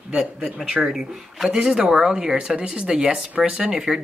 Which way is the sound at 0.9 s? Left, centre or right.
Centre.